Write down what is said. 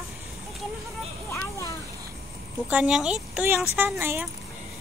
Bikin huruf I ayah. Bukan yang itu, yang sana ya.